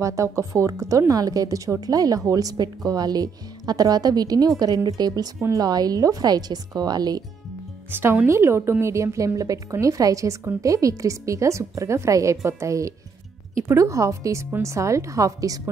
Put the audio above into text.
తర్వాత ఒక ఫోర్క్తో 4-5 చోట్ల ఇలా హోల్స్ పెట్టుకోవాలి. ఆ తర్వాత వీటిని ఒక 2 టేబుల్ స్పూన్ల ఆయిల్లో ఫ్రై చేసుకోవాలి. స్టవ్ని లో టు మీడియం ఫ్లేమ్లో పెట్టుకుని ఫ్రై చేసుకుంటే ఇవి క్రిస్పీగా సూపర్గా ఫ్రై అయిపోతాయి. ఇప్పుడు half teaspoon salt, half teaspoon.